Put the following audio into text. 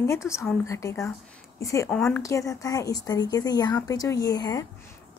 तो साउंड घटेगा। इसे ऑन किया जाता है इस तरीके से। यहाँ पे जो ये है।